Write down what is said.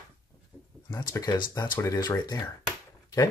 And that's because that's what it is right there. Okay,